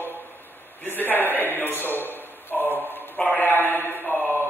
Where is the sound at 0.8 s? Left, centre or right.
Left.